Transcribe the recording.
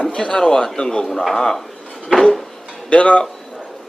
않게 살아왔던 거구나. 그리고 내가.